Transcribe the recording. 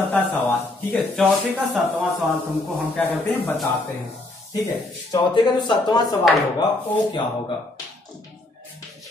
सवाल, ठीक है, चौथे का सातवां सवाल तुमको हम क्या करते हैं बताते हैं, ठीक है। चौथे का जो सातवां सवाल होगा वो क्या होगा?